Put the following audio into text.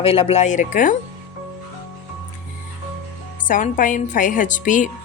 அவைலபிளாக இருக்குது. 7.5 HP.